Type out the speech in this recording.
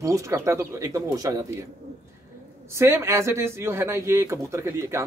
Boost करता है तो एकदम होश आ जाती है। Same as it is जो है ना, ये कबूतर के लिए काम।